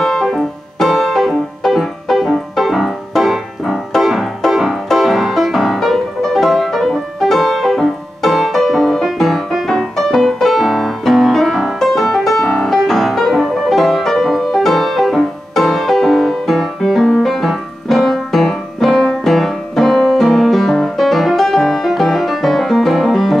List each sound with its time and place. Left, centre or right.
0.0 s music: centre